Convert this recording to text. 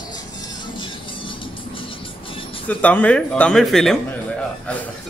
It's a Tamil film.